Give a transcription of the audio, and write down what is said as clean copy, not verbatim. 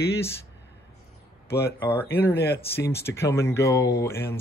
But our internet seems to come and go, and